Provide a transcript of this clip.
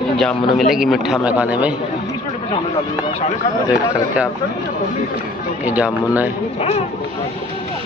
जामुन मिलेगी मीठा में खाने में, देख सकते हैं आप, ये जामुन है।